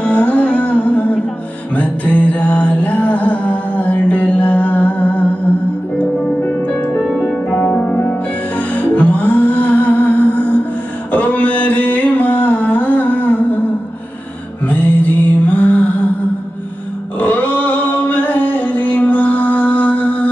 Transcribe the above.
मैं तेरा लाडला। माँ, ओ मेरी माँ, मेरी माँ, ओ मेरी माँ।